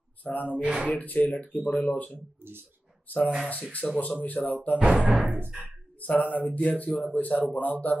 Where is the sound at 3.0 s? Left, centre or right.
Left.